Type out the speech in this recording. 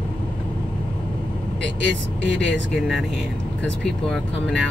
It is getting out of hand because people are coming out.